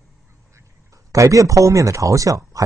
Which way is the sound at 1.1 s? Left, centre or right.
Right.